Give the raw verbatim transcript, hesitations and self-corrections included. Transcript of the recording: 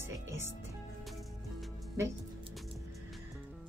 Este. ¿Veis?